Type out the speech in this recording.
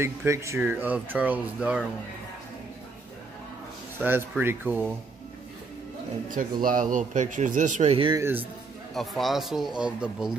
Big picture of Charles Darwin. So that's pretty cool. I took a lot of little pictures. This right here is a fossil of the